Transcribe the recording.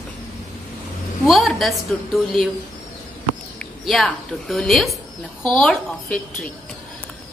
Where does Tutu live? Yeah, Tutu lives in the hole of a tree.